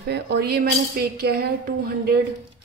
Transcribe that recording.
और ये मैंने पे किया है 200।